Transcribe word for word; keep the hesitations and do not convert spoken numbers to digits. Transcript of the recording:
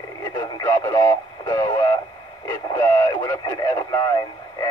It doesn't drop at all. So uh, it's uh, it went up to an S nine.